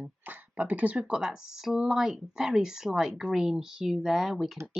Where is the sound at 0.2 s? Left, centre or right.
Right.